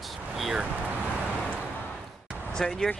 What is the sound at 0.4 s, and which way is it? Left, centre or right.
Vehicle, centre.